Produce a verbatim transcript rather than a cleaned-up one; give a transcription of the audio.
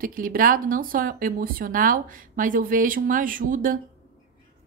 Equilibrado, não só emocional, mas eu vejo uma ajuda.